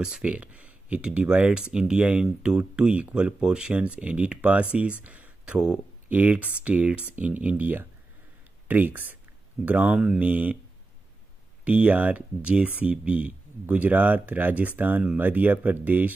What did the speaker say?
Sphere. It divides India into two equal portions and it passes through 8 states in India. Tricks. Gram mein TRJCB, Gujarat, Rajasthan, Madhya Pradesh.